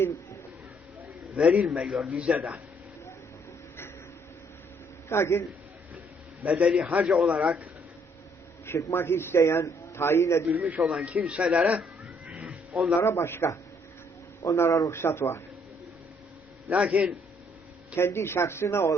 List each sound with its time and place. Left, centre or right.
1.4 s speech: centre
5.0 s a man's voice: left
6.4 s speech: centre
8.6 s a man's voice: left
10.5 s speech: centre
12.2 s cat: centre
13.0 s a man's voice: left
16.6 s speech: centre
17.9 s a man's voice: left